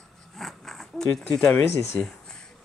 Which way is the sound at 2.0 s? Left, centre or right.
Centre.